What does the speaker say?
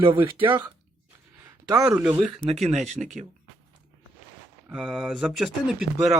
Рульових тяг та рульових накінечників. Запчастини підбирав.